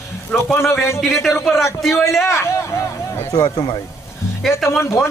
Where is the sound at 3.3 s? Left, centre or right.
Left.